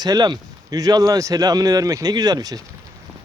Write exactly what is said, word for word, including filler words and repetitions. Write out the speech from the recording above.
Selam. Yüce Allah'ın selamını vermek ne güzel bir şey.